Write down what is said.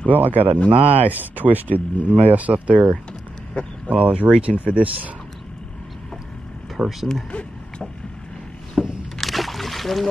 Well, I got a nice twisted mess up there while I was reaching for this person.